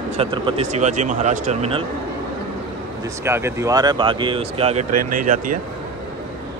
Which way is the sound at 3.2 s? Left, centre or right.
Centre.